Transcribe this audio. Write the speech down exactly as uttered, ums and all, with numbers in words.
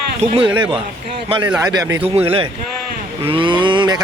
ทุกมือเลยบ่ มาหลายๆแบบนี้ทุกมือเลย ค่ะ อืมแม่